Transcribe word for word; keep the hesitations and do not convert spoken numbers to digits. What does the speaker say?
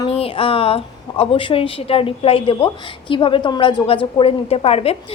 আমি অবশ্যই সেটা রিপ্লাই দেবো, কিভাবে তোমরা যোগাযোগ করে নিতে পারবে।